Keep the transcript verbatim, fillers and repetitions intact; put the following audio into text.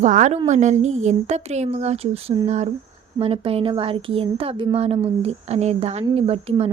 వారు మనల్ని ఎంత ప్రేమగా చూస్తున్నారు, మన పైన వారికి ఎంత అభిమానం ఉంది అనే దానిని బట్టి మనం.